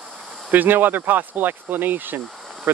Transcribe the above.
There's no other possible explanation for